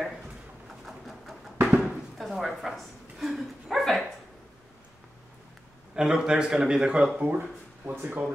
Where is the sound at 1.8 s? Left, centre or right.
Centre.